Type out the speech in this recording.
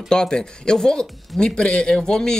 Tottenham, eu vou me